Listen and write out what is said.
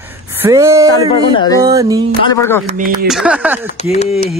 फेरि पनि मेरो केही।